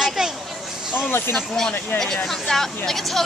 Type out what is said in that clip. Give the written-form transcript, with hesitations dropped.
Oh, like an iguana. Yeah, yeah. Like it comes out like a toad.